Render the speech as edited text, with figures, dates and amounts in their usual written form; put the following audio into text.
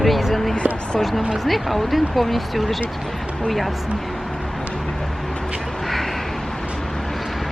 Різаний кожного з них, а один повністю лежить у ясні.